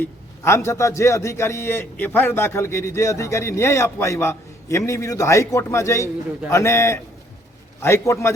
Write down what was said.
આમ છતાં જે અધિકારીએ એફઆઈઆર દાખલ કરી, જે અધિકારી ન્યાય આપવા આવ્યા, એમની વિરુદ્ધ હાઈકોર્ટમાં જઈ અને હાઈકોર્ટમાં.